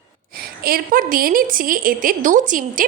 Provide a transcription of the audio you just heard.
এরপর দিয়ে নিচ্ছি এতে 2 চিমটে।